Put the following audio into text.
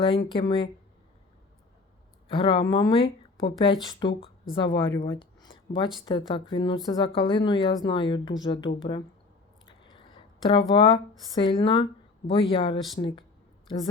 Маленькими грамами по 5 штук заварювати. Бачите, так він, ну це за калину я знаю дуже добре. Трава сильна, бояришник.